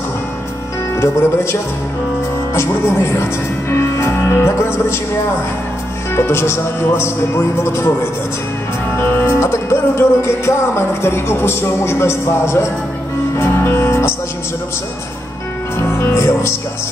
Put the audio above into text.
Kdo bude brečet, až budu umírat? Nakonec brečím já, protože se na ní vlastně bojím odpovědět. A tak beru do ruky kámen, který upustil muž bez tváře, a snažím se dopsat jeho vzkaz.